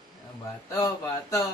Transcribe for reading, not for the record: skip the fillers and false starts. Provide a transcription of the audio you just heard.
Bato, bato.